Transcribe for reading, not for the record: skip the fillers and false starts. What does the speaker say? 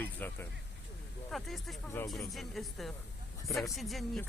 Idź za ten. Ta, ty jesteś, powiem ci, z tych, z sekcji dziennikarskiej.